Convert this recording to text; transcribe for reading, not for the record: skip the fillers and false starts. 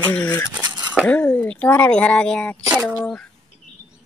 तुम्हारा भी घर आ गया, चलो।